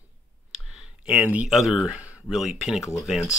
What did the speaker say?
And the other really pinnacle events.